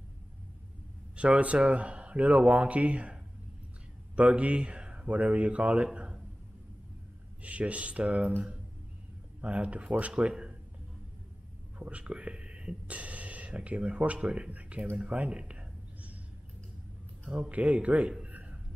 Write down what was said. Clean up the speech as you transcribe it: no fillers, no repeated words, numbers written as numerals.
So it's a little wonky, buggy, whatever you call it. It's just I have to force quit. Force quit. I can't even force quit it. I can't even find it. Okay, great.